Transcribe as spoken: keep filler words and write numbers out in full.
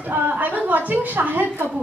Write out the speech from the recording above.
Uh, I was watching Shahid Kapoor.